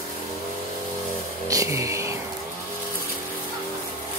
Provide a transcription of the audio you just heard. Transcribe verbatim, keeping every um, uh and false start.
Okay.